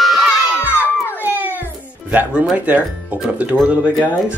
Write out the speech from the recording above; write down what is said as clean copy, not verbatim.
That room right there. Open up the door a little bit, guys.